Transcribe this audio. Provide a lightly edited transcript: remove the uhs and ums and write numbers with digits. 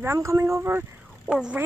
Them coming over or.